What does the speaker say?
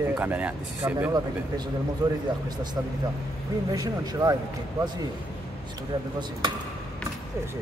Non cambia niente, sì, cambia nulla perché il peso del motore ti dà questa stabilità. Qui invece non ce l'hai perché quasi si potrebbe quasi. Sì.